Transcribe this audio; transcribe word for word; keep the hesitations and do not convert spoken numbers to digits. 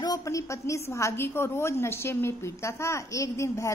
अपनी पत्नी सुहागी को रोज नशे में पीटता था। एक दिन।